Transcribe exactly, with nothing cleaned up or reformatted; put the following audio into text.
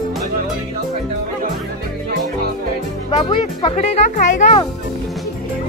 बाबू ये पकड़ेगा, खाएगा।